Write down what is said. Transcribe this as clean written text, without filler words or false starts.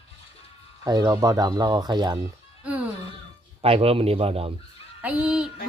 ใครเราบ่าวดำเราก็ขยัน ไปเพิ่มมันนี้บ่าวดำ ไป.